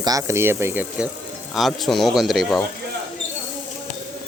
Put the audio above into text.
કાકરી એ ભાઈ કે 829 ભાવ.